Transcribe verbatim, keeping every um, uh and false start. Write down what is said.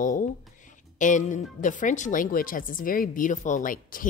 And the French language has this very beautiful like